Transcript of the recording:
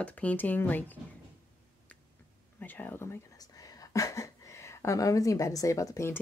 The painting, like, my child, oh my goodness. I don't have anything bad to say about the painting.